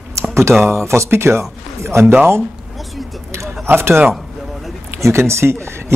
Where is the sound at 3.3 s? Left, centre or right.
Right.